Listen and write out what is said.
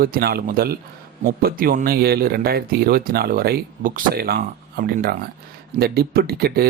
24 முதல் 31/7/2024 வரை புக் செய்யலாம் அப்படின்றாங்க. இந்த டிப்பு டிக்கெட்டு.